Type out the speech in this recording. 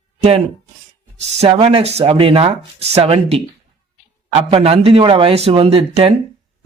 10. 7x அப்படின்னா 70. அப்போ நந்தினியோட வயசு வந்து 10.